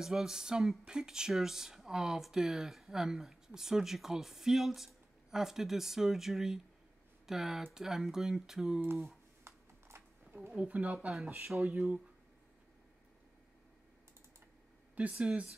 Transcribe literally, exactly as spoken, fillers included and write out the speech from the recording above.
As well some pictures of the um, surgical fields after the surgery that I'm going to open up and show you. This is